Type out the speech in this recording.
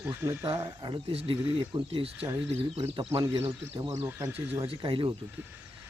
उष्णता 38 डिग्री, 29, 40 डिग्रीपर्यंत तापमान गेलं होतं. त्यामुळे लोकांची जीवाची काहिली होत होती.